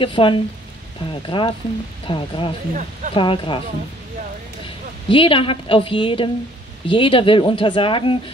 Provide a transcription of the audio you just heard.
Von Paragraphen, Paragraphen, Paragraphen. Jeder hackt auf jedem, jeder will untersagen.